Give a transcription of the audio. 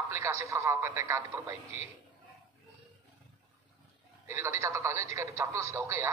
Aplikasi Verval PTK diperbaiki. Ini tadi catatannya jika Dukcapil sudah oke ya.